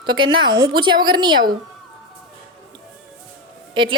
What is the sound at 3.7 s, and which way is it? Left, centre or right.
Speech, centre.